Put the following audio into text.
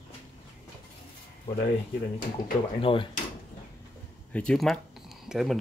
Và đây chỉ là những công cụ cơ bản thôi. Thì trước mắt cái mình.